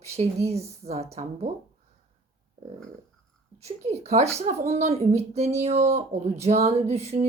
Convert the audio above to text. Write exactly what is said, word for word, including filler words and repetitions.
Bir şey değil zaten bu. Çünkü karşı taraf ondan ümitleniyor, olacağını düşünüyor.